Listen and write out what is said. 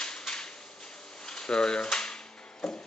So yeah.